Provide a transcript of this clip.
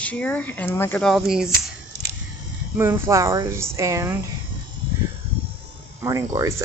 Here, and look at all these moonflowers and morning glories.